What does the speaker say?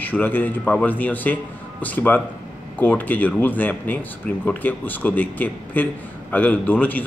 शूरा के जो पावर्स दिए उसे, उसके बाद कोर्ट के जो रूल्स हैं अपने सुप्रीम कोर्ट के, उसको देख के फिर अगर दोनों चीज़ों।